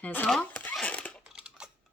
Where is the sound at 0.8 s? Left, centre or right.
Left.